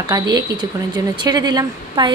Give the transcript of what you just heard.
ঢাকা দিয়ে কিছুক্ষণের জন্য ছেড়ে দিলাম।